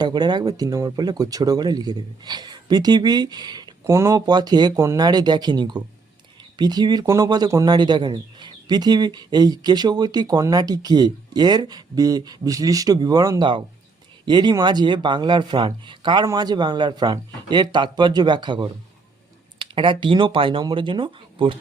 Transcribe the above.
করে রাখবে, 3 নম্বর পড়লে ছোটো করে লিখে দেবে। পৃথিবী কোনো পথে কন্যারে দেখেনি গো, পৃথিবীর কোনো পথে কন্যাটি দেখেনি। পৃথিবী এই কেশবতী কন্যাটি কে? এর বিশ্লিষ্ট বিবরণ দাও। এরই মাঝে বাংলার প্রাণ, কার মাঝে বাংলার প্রাণ? এর তাৎপর্য ব্যাখ্যা করো। এটা 3 ও 5 নম্বরের জন্য পড়তে।